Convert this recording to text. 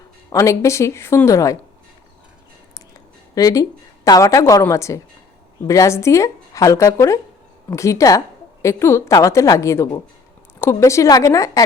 অনেক বেশি সুন্দর হয়। রেডি। তাওয়াটা গরম আছে, ব্রাশ দিয়ে হালকা করে ঘিটা একটু তাওয়াতে লাগিয়ে দেবো। খুব বেশি লাগে না।